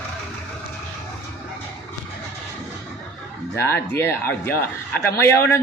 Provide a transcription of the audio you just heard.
जा दे देवा आता मग यावं.